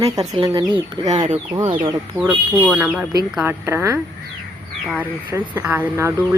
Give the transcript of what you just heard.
கரிசலாங்கண்ணி இப்படி தான் இருக்கும். அதோட பூவை நான் மறுபடியும் காட்டுறேன் பாருங்கள் ஃப்ரெண்ட்ஸ். அது நடுவில்.